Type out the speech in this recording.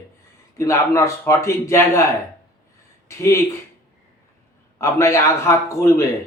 কিন্তু আপনার সঠিক জায়গায় ঠিক আপনাকে আঘাত করবে।